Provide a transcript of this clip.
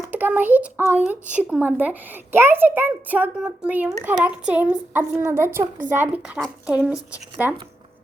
Ama hiç aynı çıkmadı. Gerçekten çok mutluyum. Karakterimiz adına da çok güzel bir karakterimiz çıktı.